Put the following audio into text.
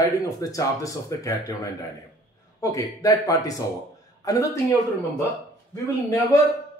Of the charges of the cation and anion. Okay, that part is over. Another thing you have to remember, we will never